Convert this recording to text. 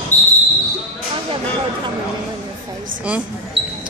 I have a hard time remembering their faces.